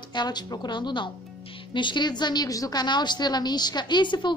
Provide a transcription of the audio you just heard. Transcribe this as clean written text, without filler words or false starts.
Ela te procurando não. Meus queridos amigos do canal Estrela Mística, esse foi o